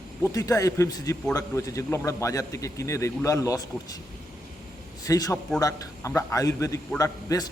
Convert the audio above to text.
প্রতিটা FMCG product রয়েছে যেগুলো আমরা বাজার থেকে কিনে রেগুলার লস করছি, সেই সব প্রোডাক্ট আমরা আয়ুর্বেদিক প্রোডাক্ট বেস্ট।